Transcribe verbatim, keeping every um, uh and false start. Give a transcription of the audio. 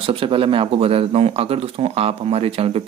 सबसे पहले मैं आपको बता देता हूँ, अगर दोस्तों आप हमारे चैनल पे।